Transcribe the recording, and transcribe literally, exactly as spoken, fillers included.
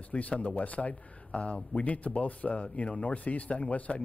At least on the west side. Uh, we need to both, uh, you know, northeast and west side.